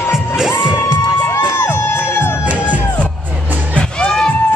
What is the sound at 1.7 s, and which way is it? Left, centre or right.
Music, left.